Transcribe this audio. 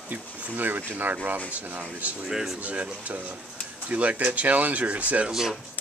You're familiar with Denard Robinson, obviously. Very familiar. Do you like that challenge, or is that a little?